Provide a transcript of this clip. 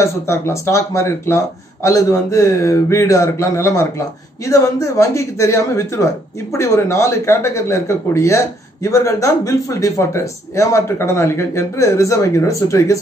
சொத்தா இருக்கலாம், ஸ்டாக் மாதிரி இருக்கலாம், அல்லது வந்து வீடா இருக்கலாம், நிலமா இருக்கலாம். இதை வந்து வங்கிக்கு தெரியாம வித்துருவார். இப்படி ஒரு 4 கேட்டகரியில் இருக்கக்கூடிய இவர்கள் தான் வில்ஃபுல் டிஃபால்டர்ஸ், ஏமாற்று கடனாளிகள் என்று ரிசர்வ் வங்கியினுடைய சுற்றறிக்கை.